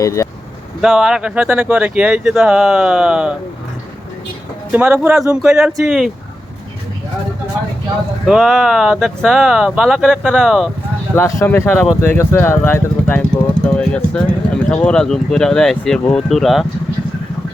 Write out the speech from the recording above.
দাও আর একটা শয়তানি করে কি, এই যে দাও তোমার পুরা জুম করে যাচ্ছি। ও দেখছ, বালা করে করো। লাস্ট সময় সারা বন্ধ হয়ে গেছে আর রাইতের টাইম বহুত হয়ে গেছে। আমি সব ওরা জুম করে যাইছি বহুত দূরা।